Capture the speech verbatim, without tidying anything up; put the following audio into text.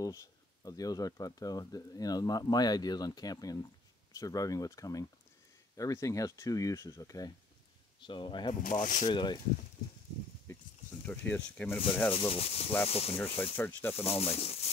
Of the Ozark Plateau, you know, my, my ideas on camping and surviving what's coming. Everything has two uses, okay? So I have a box here that I, some tortillas came in, but it had a little flap open here, so I started stuffing all my